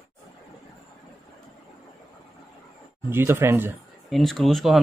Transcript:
जी तो फ्रेंड्स, इन स्क्रूज़ को हम